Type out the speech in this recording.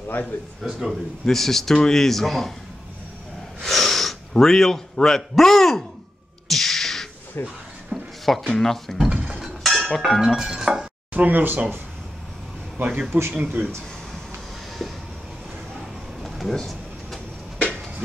Lightweight. Let's go, dude. This is too easy. Come on. Real rep. Boom! Fucking nothing. Fucking nothing. From yourself. Like you push into it. Yes.